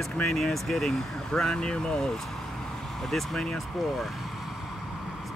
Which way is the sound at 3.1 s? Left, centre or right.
Centre.